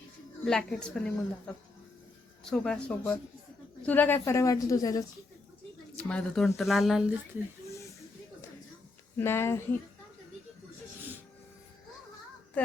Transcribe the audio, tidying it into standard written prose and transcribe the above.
Black heads पण निघून जातात सोबत सोबत. तुला काय फरक वाटतो तुझ्या ह्याच्यात? माझं तोंड तर लाल लाल दिसतंय. नाही.